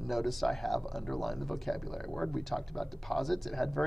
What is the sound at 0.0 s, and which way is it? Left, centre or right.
Speech, centre.